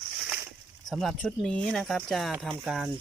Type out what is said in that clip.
สำหรับชุดนี้นะครับจะทำการ